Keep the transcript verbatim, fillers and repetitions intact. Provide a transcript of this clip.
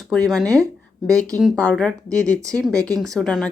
পরিমাণে baking powder দিয়ে দিচ্ছি, বেকিং সোডা না।